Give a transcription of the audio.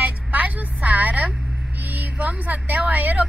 De Pajuçara e vamos até o aeroporto.